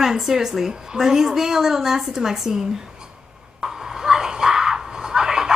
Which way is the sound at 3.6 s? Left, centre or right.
Centre.